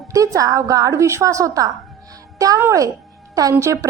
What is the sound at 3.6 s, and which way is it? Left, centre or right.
Speech, right.